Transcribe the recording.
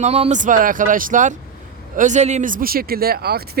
Anlamamız var arkadaşlar. Özelliğimiz bu şekilde aktif.